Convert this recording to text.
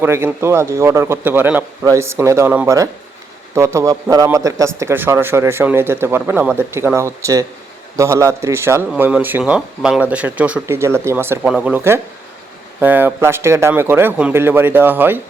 করে কিন্তু আজ অর্ডার করতে পারেন আপনারা স্ক্রিনে দেওয়া নাম্বারে। তো অথবা আপনারা আমাদের কাছ থেকে সরাসরি এসেও নিয়ে যেতে পারবেন। আমাদের ঠিকানা হচ্ছে দহলা, ত্রিশাল, ময়মনসিংহ। বাংলাদেশের 64 জেলাতে এই মাছের পোনাগুলোকে প্লাস্টিকের ডামে করে হোম ডেলিভারি দেওয়া হয়।